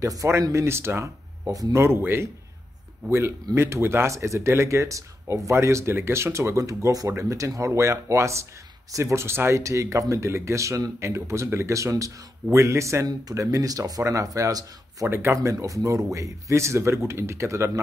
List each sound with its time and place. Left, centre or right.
0.0 s speech: right
1.5 s a man's voice: right
1.8 s a man's voice: right
15.0 s speech: right